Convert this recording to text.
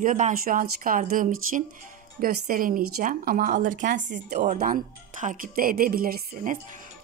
Ben şu an çıkardığım için gösteremeyeceğim ama alırken siz de oradan takip de edebilirsiniz.